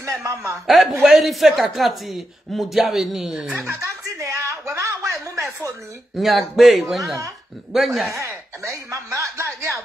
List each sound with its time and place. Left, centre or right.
0.0 s a man's voice: right
0.7 s speech: centre
3.8 s chuckle: right
4.7 s a sound: right
6.1 s speech: centre
8.1 s speech: right